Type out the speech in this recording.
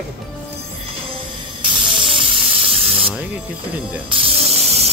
아, 이게 기술인데.